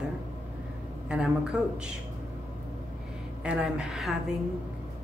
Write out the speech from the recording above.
And I'm a coach. And I'm having